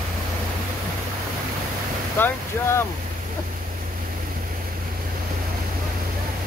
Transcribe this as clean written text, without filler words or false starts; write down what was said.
Don't jump!